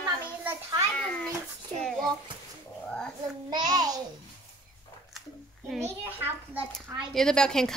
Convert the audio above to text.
Mommy, the tiger needs to walk the maze. You need to help the tiger. Isabel can.